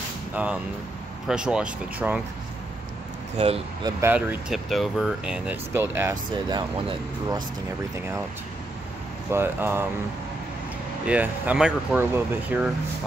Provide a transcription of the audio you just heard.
Pressure wash the trunk because the battery tipped over and it spilled acid out when it rusting everything out. But yeah, I might record a little bit here.